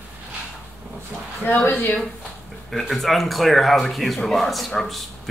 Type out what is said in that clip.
Well, it's not No, it was you. It's unclear how the keys were lost. I'll just.